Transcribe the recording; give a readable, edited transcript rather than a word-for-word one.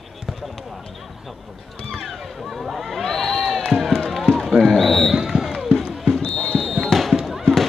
แม่